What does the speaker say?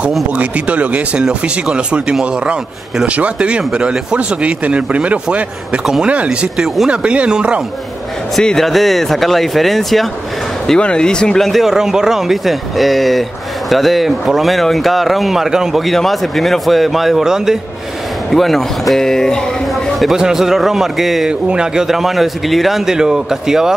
Un poquitito lo que es en lo físico en los últimos dos rounds, que lo llevaste bien, pero el esfuerzo que diste en el primero fue descomunal, hiciste una pelea en un round. Sí, traté de sacar la diferencia y bueno, hice un planteo round por round, ¿viste? Traté por lo menos en cada round marcar un poquito más, el primero fue más desbordante y bueno, después en los otros rounds marqué una que otra mano desequilibrante, lo castigaba.